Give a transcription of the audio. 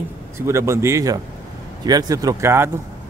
Segura a bandeja, ó. Tiveram que ser trocado.